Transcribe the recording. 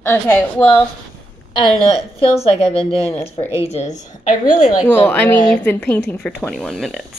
Okay, well, I don't know. It feels like I've been doing this for ages. I really like the red. You've been painting for 21 minutes.